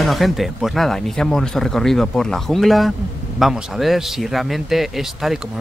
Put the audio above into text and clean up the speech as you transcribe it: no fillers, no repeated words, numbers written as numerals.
Bueno, gente, pues nada, iniciamos nuestro recorrido por la jungla. Vamos a ver si realmente es tal y como